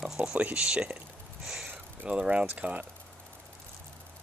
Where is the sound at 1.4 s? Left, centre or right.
Centre.